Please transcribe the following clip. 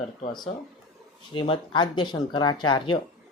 करतो असं श्रीमद आद्य शंकराचार्य.